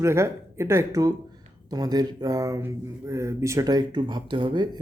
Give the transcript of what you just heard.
রেখা, এটা একটু তোমাদের বিষয়টা একটু ভাবতে হবে।